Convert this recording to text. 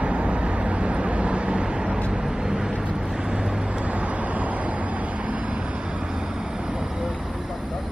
(no speech)